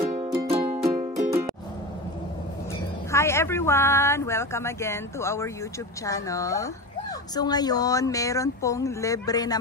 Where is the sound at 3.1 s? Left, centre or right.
Centre.